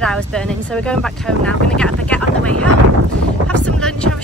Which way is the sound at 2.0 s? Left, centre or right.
Centre.